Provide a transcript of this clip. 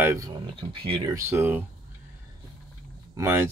On the computer, so mine's.